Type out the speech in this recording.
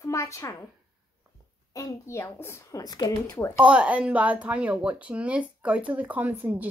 For my channel. And yeah, let's get into it. Oh, and by the time you're watching this, go to the comments and just